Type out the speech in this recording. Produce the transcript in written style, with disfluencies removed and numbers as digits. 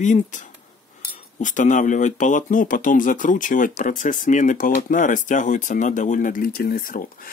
Винт, устанавливать полотно, потом закручивать. Процесс смены полотна растягивается на довольно длительный срок.